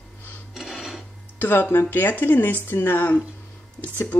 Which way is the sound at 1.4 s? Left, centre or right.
Left.